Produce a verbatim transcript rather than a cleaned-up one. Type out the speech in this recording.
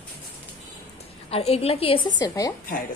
আর এগুলা কি এসএস এর ভাইয়া? হ্যাঁ, এটা।